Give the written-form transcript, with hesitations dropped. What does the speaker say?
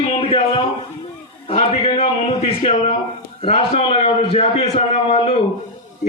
ముందుకెళ్దాం, ఆర్థికంగా ముందుకు తీసుకెళ్దాం. రాష్ట్రంలో కాదు, జాతీయ సంఘం వాళ్ళు.